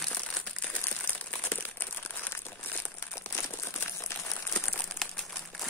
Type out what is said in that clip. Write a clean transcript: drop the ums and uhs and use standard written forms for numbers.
(no speech)